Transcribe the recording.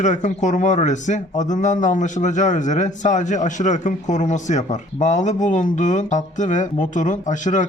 Akım koruma rölesi adından da anlaşılacağı üzere sadece aşırı akım koruması yapar. Bağlı bulunduğun hattı ve motorun aşırı